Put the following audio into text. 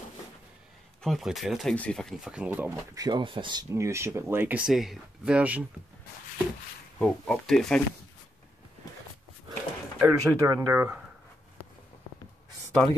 Probably play Terror Time, see if I can fucking load it on my computer with this new stupid legacy version. Oh, update thing. Outside the window. Starting.